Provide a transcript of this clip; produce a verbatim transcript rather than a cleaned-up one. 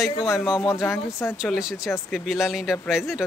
আলাইকুম, আমি মোহাম্মদ জাহাঙ্গীর স্যার চলে এসেছি আজকে বিলাল এন্টারপ্রাইজ। এটা।